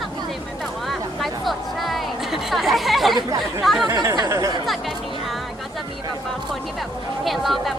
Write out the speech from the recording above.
จักพีเจไหมแบบว่าไลฟ์สดใช่ เรารู้จักกันดีอ่ะก็จะมีแบบบางคนที่แบบเห็นเราแบบ